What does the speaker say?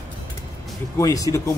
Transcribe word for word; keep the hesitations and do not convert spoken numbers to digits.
Reconhecida como